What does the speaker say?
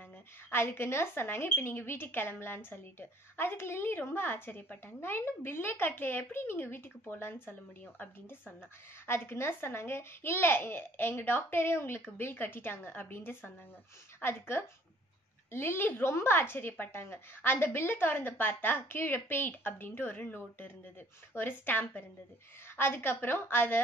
அதுக்கு நர்ஸ் சொன்னாங்க, இப்போ நீங்கள் வீட்டுக்கு கிளம்பலான்னு சொல்லிட்டு. அதுக்கு லில்லி ரொம்ப ஆச்சரியப்பட்டாங்க. நான் இன்னும் பில்லே கட்டலையே, எப்படி நீங்கள் வீட்டுக்கு போகலான்னு சொல்ல முடியும் அப்படின்ட்டு சொன்னான். அதுக்கு நர்ஸ் சொன்னாங்க, இல்லை எங்கள் டாக்டரே உங்களுக்கு பில் கட்டிட்டாங்க அப்படின்ட்டு சொன்னாங்க. அதுக்கு லில்லி ரொம்ப ஆச்சரியப்பட்டாங்க. அந்த பில்லை திறந்து பார்த்தா கீழே பெய்ட் அப்படின்ட்டு ஒரு நோட் இருந்தது, ஒரு ஸ்டாம்ப் இருந்தது. அதுக்கப்புறம் அதை